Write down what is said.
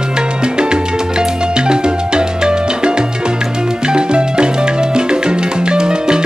(no speech)